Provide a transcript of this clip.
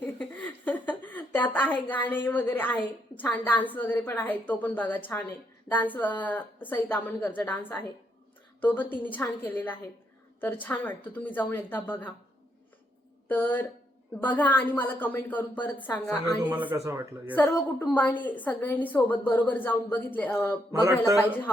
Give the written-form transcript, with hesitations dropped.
त्यात आहे गाणे वगैरे आहे, छान डान्स वगैरे पण आहे, तो पण बघा, छान आहे डान्स. सई ताम्हणकरचा डान्स आहे, तो पण तिने छान केलेला आहे. तर छान वाटतं, तुम्ही जाऊन एकदा बघा. तर बघा आणि मला कमेंट करून परत सांगा. आणि सांगा तुम्हाला कसं वाटलं. Yes. सर्व कुटुंबांनी सगळ्यांनी सोबत बरोबर जाऊन बघितले, बघायला पाहिजे.